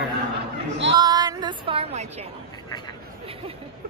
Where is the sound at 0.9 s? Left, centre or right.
Centre.